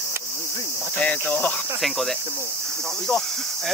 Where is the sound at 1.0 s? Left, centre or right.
Left.